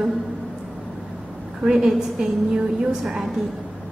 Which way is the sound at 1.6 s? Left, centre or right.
Centre.